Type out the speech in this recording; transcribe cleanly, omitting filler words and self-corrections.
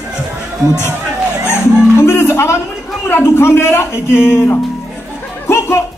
Umviriza abantu muri ko muradukamera, egera kuko.